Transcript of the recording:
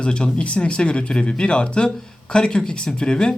Açalım. X'in x'e göre türevi 1 artı karekök x'in türevi.